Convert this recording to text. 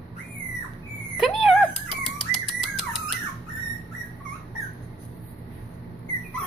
Come here.